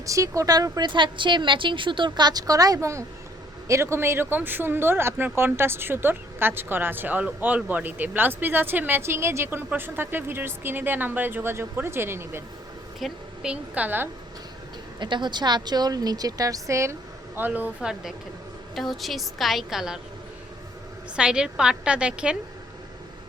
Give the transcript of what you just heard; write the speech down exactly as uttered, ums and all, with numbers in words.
কোটার উপরে থাকছে ম্যাচিং সুতোর কাজ করা এবং এরকম এইরকম সুন্দর আপনার কন্ট্রাস্ট সুতোর কাজ করা আছে অল অল বডিতে। ব্লাউজ পিস আছে ম্যাচিংয়ে। যে কোনো প্রশ্ন থাকলে ভিডিওর স্ক্রিনে দেওয়া নাম্বারে যোগাযোগ করে জেনে নেবেন। দেখেন পিঙ্ক কালার, এটা হচ্ছে আঁচল, নিচে tassel, all over দেখেন। এটা হচ্ছে স্কাই কালার, সাইডের পাড়টা দেখেন।